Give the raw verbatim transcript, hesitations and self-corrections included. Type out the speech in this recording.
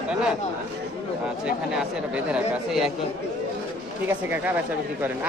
তাই না? আচ্ছা, এখানে আছে, এটা বেঁধে রাখা আছে একই। ঠিক আছে কাকা, বেচা বিক্রি করেন।